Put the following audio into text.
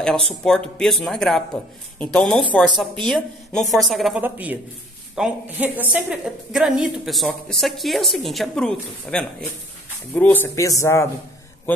Ela suporta o peso na grapa. Então não força a pia, não força a grapa da pia. Então, é sempre granito, pessoal. Isso aqui é o seguinte, é bruto, tá vendo? É grosso, é pesado.